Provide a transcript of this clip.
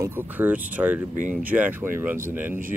Uncle Kurt's tired of being jacked when he runs an NGO.